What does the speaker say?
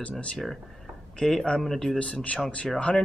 Business here. Okay, I'm going to do this in chunks here.